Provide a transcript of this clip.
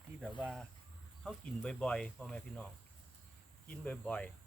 ที่แบบว่าเฮากินบ่อยๆ พ่อแม่พี่น้อง กินบ่อยๆ